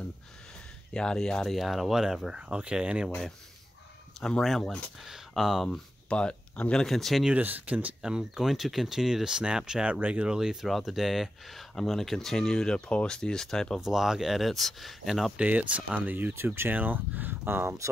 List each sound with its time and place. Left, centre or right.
0.9 s speech: centre
2.3 s speech: right
5.0 s speech: centre
6.0 s speech: left
6.8 s speech: centre
7.3 s speech: right
8.0 s speech: centre
9.8 s speech: right
10.3 s speech: centre
11.7 s speech: centre
13.7 s speech: centre
14.4 s speech: centre
15.4 s speech: right
17.5 s speech: right